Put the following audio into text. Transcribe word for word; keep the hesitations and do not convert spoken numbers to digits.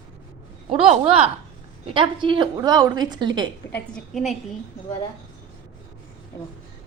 उडवा उडवा, पिठाची उडवा उडवी चालली आहे. पिठाची चक्की नाही ती, उडवायला. हे बघ.